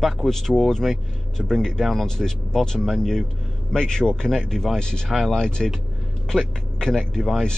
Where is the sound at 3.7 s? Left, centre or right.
Centre.